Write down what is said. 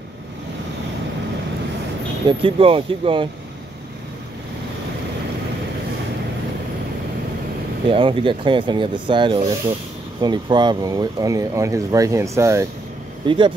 Yeah, keep going, keep going. Yeah, I don't know if he got clearance on the other side though. That's the only problem on his right hand side. But you got.